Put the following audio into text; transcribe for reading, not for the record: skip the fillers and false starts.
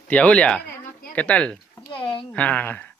Tía Julia, ¿qué tal? Bien. Ah.